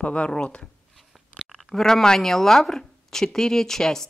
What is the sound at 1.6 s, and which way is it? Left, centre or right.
Speech, centre.